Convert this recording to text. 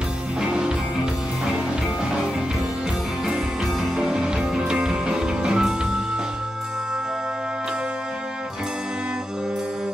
(no speech)